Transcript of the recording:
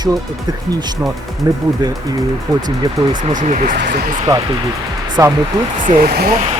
Якщо технічно не буде і потім якоїсь можливості запускати їх саме тут, все одно.